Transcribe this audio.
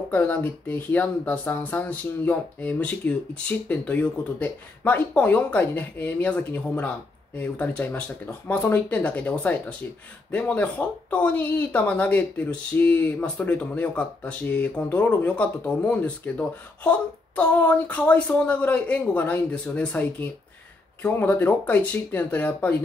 回を投げて、被安打3、三振4、無四球1失点ということで、まあ、1本4回にね、宮崎にホームラン、打たれちゃいましたけど、まあ、その1点だけで抑えたし、でもね、本当にいい球投げてるし、まあ、ストレートもね、良かったし、コントロールも良かったと思うんですけど、本当にかわいそうなぐらい援護がないんですよね、最近。今日もだって6回1失点やったらやっぱりね、